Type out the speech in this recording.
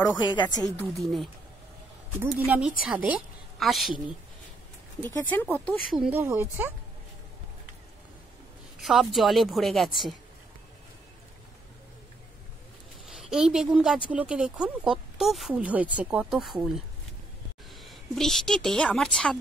বড় হয়ে গেছে এই দুদিনে। দুদিন আমি ছাদে আসিনি। দেখেছেন কত সুন্দর হয়েছে, সব জলে ভরে গেছে। এই বেগুন গাছগুলোকে দেখুন কত ফুল হয়েছে, কত ফুল। বৃষ্টিতে আমার ছাদ।